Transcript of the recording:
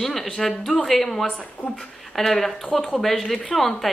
J'adorais moi sa coupe, elle avait l'air trop trop belle. Je l'ai pris en taille.